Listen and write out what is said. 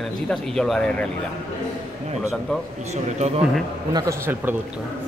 Necesitas y yo lo haré realidad. Por lo tanto. Y sobre todo, una cosa es el producto.